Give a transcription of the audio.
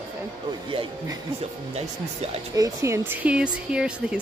Oh yeah, you can get yourself a nice massage. AT&T's here so they can